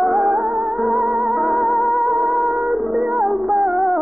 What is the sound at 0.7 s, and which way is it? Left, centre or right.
Music, centre.